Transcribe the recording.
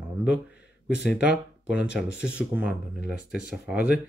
Questa unità può lanciare lo stesso comando nella stessa fase.